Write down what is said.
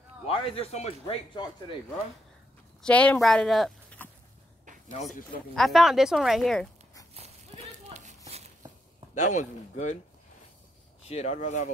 Why is there so much rape talk today, bro? Jaden brought it up. Now it's just stuck in your head. I found this one right here. Look at this one. That one's good. Shit, I'd rather have a